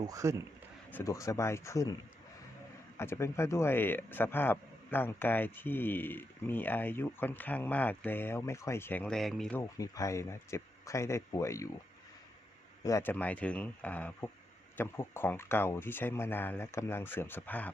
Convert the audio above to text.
ขึ้น สะดวกสบายขึ้น อาจจะเป็นเพราะด้วยสภาพร่างกายที่มีอายุค่อนข้างมากแล้วไม่ค่อยแข็งแรงมีโรคมีภัยนะเจ็บไข้ได้ป่วยอยู่ หรืออาจจะหมายถึงพวกจำพวกของเก่าที่ใช้มานานและกำลังเสื่อมสภาพ